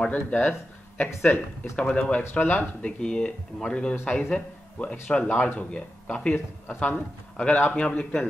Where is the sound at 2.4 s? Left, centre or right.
Left.